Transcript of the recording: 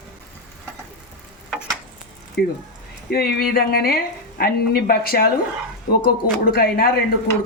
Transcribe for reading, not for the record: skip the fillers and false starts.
ఇగో ఈ విధంగానే అన్ని భక్ష్యాలు ఒక్కొక్క ఉడకైనా రెండు.